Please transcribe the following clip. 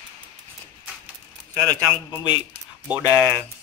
Xe được trang bị bộ đề.